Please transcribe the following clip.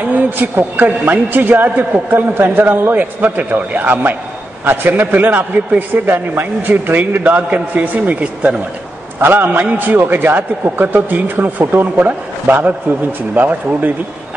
మంచి కుక్క, మంచి జాతి కుక్కలను పెంచడంలో ఎక్స్పర్ట్ అట ఆవిడ, ఆ అమ్మాయి. ఆ చిన్న పిల్లని అప్పచెప్పేస్తే దాన్ని మంచి ట్రైన్డ్ డాగ్ కింద చేసి మీకు ఇస్తానమాట. అలా మంచి ఒక జాతి కుక్కతో తీయించుకున్న ఫోటోను కూడా బాబాకు చూపించింది. బాబా చూడు ఇది.